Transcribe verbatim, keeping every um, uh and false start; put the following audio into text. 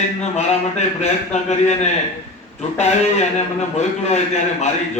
મારા માટે પ્રયત્ન કરી અને ચૂંટાવી અને મને મોકલ્યો હોય ત્યારે મારી.